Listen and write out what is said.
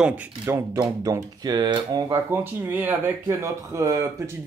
Donc, on va continuer avec notre petite